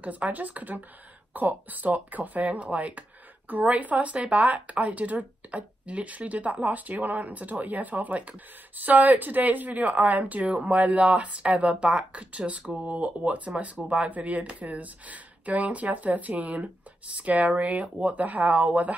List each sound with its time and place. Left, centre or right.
0.0 s speech: right